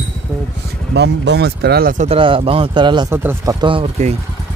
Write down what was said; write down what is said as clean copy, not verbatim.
Vamos a esperar las otras, vamos a esperar las otras patojas porque.